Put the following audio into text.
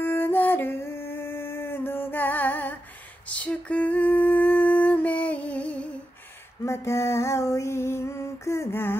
なるのが宿命。また青いインクが。